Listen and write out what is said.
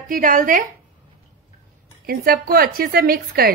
पत्ती डाल दे। इन सबको अच्छे से मिक्स कर।